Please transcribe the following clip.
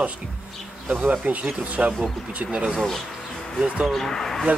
Tam chyba 5 litrów trzeba było kupić jednorazowo. Więc to jak